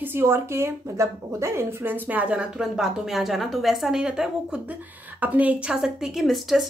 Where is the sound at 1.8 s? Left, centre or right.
Right.